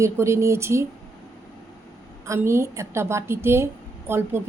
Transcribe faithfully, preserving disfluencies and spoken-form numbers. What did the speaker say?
বের করে নিয়েছি। আমি একটা বাটিতে অল্প।